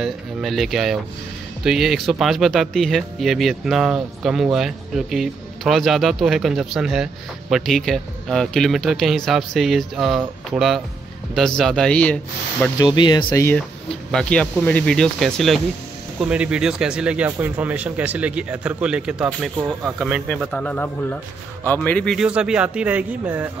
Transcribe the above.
मैं लेके आया हूँ। तो ये 105 बताती है, ये भी इतना कम हुआ है, जो कि थोड़ा ज़्यादा तो है, कंजप्शन है, बट ठीक है। किलोमीटर के हिसाब से ये थोड़ा 10 ज़्यादा ही है, बट जो भी है सही है। बाकी आपको मेरी वीडियोस कैसी लगी, आपको इन्फॉर्मेशन कैसी लगी एथर को लेके, तो आप मेरे को कमेंट में बताना ना भूलना। और मेरी वीडियोस अभी आती रहेगी, मैं।